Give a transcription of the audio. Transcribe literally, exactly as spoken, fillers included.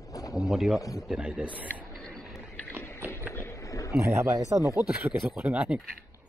重りは打ってないです。やばい、餌残ってくるけど、これ何？